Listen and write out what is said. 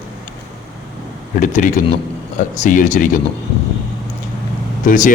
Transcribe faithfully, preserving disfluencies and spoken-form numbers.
എടുത്തിരിക്കുന്നു, സ്വീകരിച്ചിരിക്കുന്നു. തീർച്ചയായും.